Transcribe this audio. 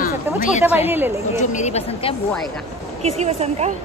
सकते हैं, वो छोटा वाले ले लेंगे। जो मेरी पसंद का है वो आएगा। किसकी पसंद का?